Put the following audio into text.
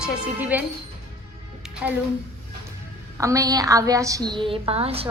છે સિદ્ધિબેન, હેલો. અમે આવ્યા છીએ 5.